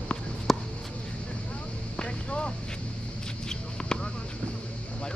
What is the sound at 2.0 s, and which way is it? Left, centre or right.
Vehicle, left.